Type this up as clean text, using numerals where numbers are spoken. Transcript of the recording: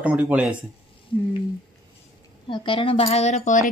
Automatic ପଳେଇ ଆସେ। କାରଣ ବାହାଘର ପରେ।